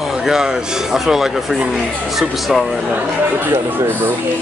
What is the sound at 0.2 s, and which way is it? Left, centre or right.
A man's voice, centre.